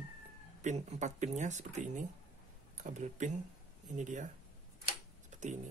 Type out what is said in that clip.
Pin 4 pinnya seperti ini. Kabel pin ini dia seperti ini.